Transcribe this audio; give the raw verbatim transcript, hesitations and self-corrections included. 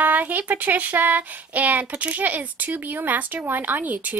Hey Patricia! And Patricia is TubeU Master one on YouTube.